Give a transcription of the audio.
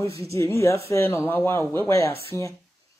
Video, emwi ya fẹ ne ọmwa wa ru, wẹ wa ya fian.